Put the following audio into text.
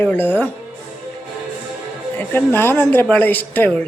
ಇವಳು. ಯಾಕಂದ್ರೆ ನಾನಂದರೆ ಭಾಳ ಇಷ್ಟ ಇವಳು.